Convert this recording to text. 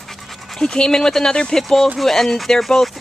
He came in with another pit bull and they're both